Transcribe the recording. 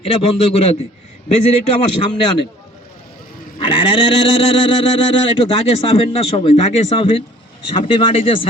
এটা বন্ধ করে দে। বেজির একটু আমার সামনে আনেন। আর একটু দাগে চাপেন না সবাই, দাগে চাপেন, সাপটি মাটিতে।